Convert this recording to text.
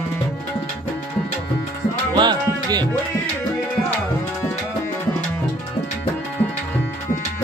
वा, घे.